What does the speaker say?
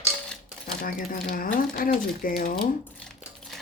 바닥에다가 깔아줄게요.